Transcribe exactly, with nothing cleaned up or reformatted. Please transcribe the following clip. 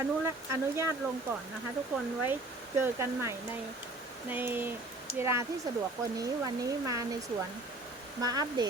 อนุอนุญาตลงก่อนนะคะ ทุกคนไว้เจอกันใหม่ใน ใน เวลาที่สะดวกกว่านี้วันนี้มาในสวน มาอัปเดต